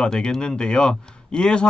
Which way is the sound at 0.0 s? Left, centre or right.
Left.